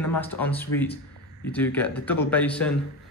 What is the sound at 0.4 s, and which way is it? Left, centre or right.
Speech, centre.